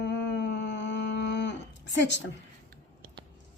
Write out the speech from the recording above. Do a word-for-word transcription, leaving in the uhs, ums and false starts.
Seçtim.